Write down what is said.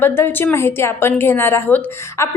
बद्दलची माहिती आपण घेणार आहोत.